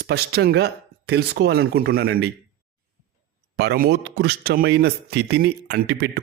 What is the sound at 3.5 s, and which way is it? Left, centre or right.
Speech, right.